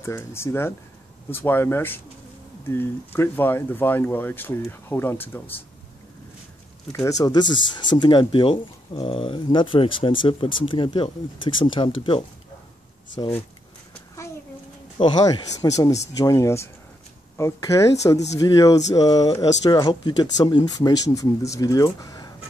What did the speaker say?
There, you see that? This wire mesh, the grapevine, the vine will actually hold on to those. Okay, so this is something I built. Not very expensive, but something I built. It takes some time to build. So, hi everyone. Oh, hi. My son is joining us. Okay, so this video is, Esther, I hope you get some information from this video.